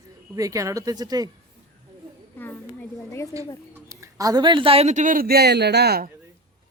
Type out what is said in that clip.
ഉപയോഗിക്കാൻ എടുത്ത് വെച്ചിട്ടേ. അത് വലുതായി എന്നിട്ട് വെറുതെ ആയല്ലേടാ.